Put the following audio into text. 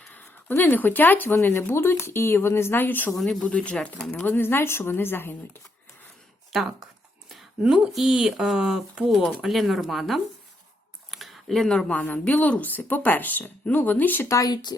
Вони не хотять, вони не будуть, і вони знають, що вони будуть жертвами. Вони знають, що вони загинуть. Так. Ну і по Ленорманам. Ленорманам, білоруси, по-перше, ну, вони вважають.